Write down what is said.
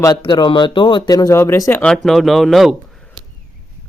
વાત કરવામાં તો તેનો જવાબ રહેશે 8999.